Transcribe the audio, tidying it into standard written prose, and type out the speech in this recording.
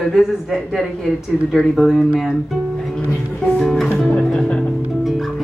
This is dedicated to the Dirty Balloon Man.